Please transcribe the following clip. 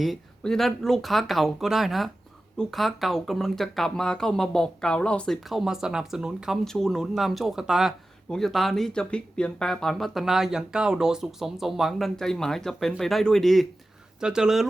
เพราะฉะนั้นลูกค้าเก่าก็ได้นะ ลูกค้าเก่ากำลังจะกลับมาเข้ามาบอกกล่าวเล่าสิบเข้ามาสนับสนุนค้ำชูหนุนนำโชคชะตาดวงชะตานี้จะพลิกเปลี่ยนแปรผันพัฒนาอย่างก้าวโดดสุขสมสมหวังดังใจหมายจะเป็นไปได้ด้วยดี จะเจริญ